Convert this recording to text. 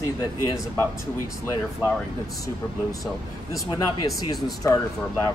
That is about 2 weeks later flowering than Superblue. So this would not be a season starter for a